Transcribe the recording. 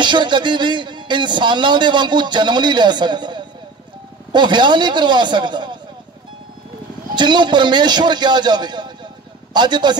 پرمیشور کدی وی انساناں دے وانگو جنم نہیں لے سکدا، اوہ ویاہ نہیں کروا سکدا۔ جیہنوں پرمیشور کہیا جاوے، اج تاں۔